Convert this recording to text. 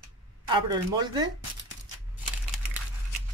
Abro el molde.